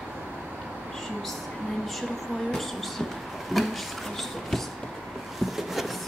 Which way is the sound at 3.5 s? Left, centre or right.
Centre.